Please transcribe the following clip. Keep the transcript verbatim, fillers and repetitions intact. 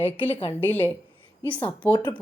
ബാക്കിൽ കണ്ടില്ലേ ഈ സപ്പോർട്ട്.